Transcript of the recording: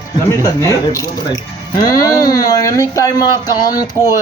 Lami tad ni. Lami kayo mga kaangkol.